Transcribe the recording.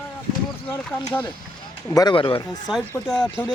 2 वर्ष झालं काम झालं. बरं बरं बरं साईड पट्ट्या ठेवले.